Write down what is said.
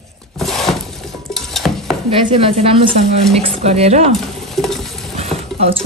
Guys, यसलाई चाहिँ राम्रोसँग मिक्स गरेर अब।